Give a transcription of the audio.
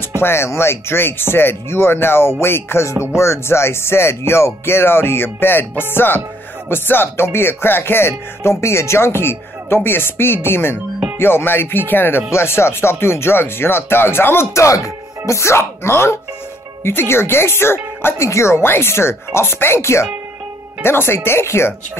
Plan like Drake said, you are now awake because of the words I said. Yo, get out of your bed. What's up? What's up? Don't be a crackhead. Don't be a junkie. Don't be a speed demon. Yo, Matty P Canada, bless up. Stop doing drugs. You're not thugs. I'm a thug. What's up, man? You think you're a gangster? I think you're a wankster. I'll spank you. Then I'll say thank you.